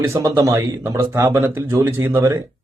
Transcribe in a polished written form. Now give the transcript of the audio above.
സംബന്ധമായി നമ്മുടെ സ്ഥാപനത്തിൽ ജോലി ചെയ്യുന്നവരെ